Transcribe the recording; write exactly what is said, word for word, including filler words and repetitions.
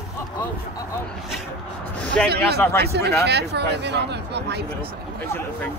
Uh-oh, uh-oh. Jamie, as our race winner, is playing for a little, it's your little thing.